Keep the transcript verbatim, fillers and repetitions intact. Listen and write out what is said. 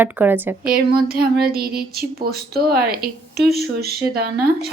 করা যাক। এর মধ্যে আমরা দিয়ে দিচ্ছি পোস্ত আর একটু সর্ষে দানা।